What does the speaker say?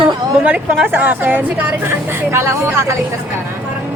Bumalik pa nga sa akin. Si Karen naman kasi. Kala mo makakaligtas ka na. Parang.